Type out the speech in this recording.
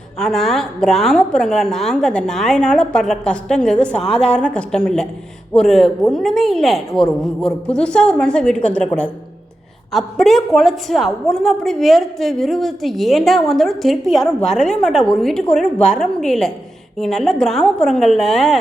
ஆனால் கிராமப்புறங்களில் நாங்கள் அந்த நாயினால் படுற கஷ்டங்கிறது சாதாரண கஷ்டம் இல்லை. ஒரு ஒன்றுமே இல்லை. ஒரு ஒரு புதுசாக ஒரு மனுஷன் வீட்டுக்கு வந்துடக்கூடாது. அப்படியே குலைச்சி அவ்வளோதான், அப்படியே வேர்த்து விறுவிறுத்து ஏன்டா வந்தாலும் திருப்பி யாரும் வரவே மாட்டாங்க. ஒரு வீட்டுக்கு ஒரு வீடு வர முடியல. நீங்கள் நல்ல கிராமப்புறங்களில்.